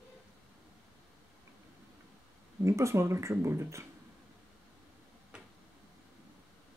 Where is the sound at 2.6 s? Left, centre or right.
Right.